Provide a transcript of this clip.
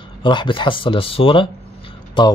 راح بتحصل الصورة.